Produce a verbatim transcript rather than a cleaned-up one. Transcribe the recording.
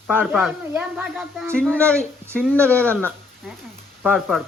పాడు పాడు. ఏం- ఏం పాట వస్తుంది? చిన్నది చిన్నది ఏదన్నా పాడు పాడు.